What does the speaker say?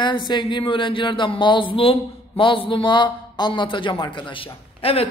En sevdiğim öğrencilerden Mazlum, Mazlum'a anlatacağım arkadaşlar. Evet.